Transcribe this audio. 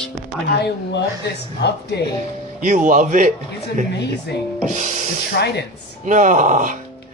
I love this update. You love it? It's amazing. The tridents. No.